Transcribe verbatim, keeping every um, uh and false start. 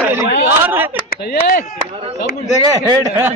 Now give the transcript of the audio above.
सही है। देखे हेड।